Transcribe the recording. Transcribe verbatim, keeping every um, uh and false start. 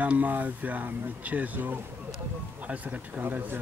Vyama vya michezo hasa katika ngazi.